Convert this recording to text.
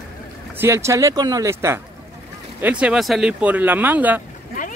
Si el chaleco no le está, él se va a salir por la manga.